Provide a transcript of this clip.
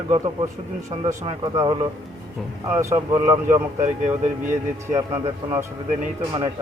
গত পরশুদিন সন্ধ্যার সময় কথা হলো, আমরা সব বললাম যে অমুক তারিখে ওদের বিয়ে দিচ্ছি, আপনাদের কোনো অসুবিধা নেই তো? মানে।